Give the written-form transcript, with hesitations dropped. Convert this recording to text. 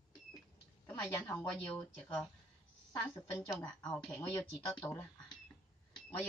咁啊，然後我要這個30分鐘噶，OK，我要幾多度啦？我要。